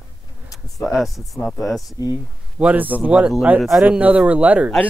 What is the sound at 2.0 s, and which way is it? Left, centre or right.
Speech, left.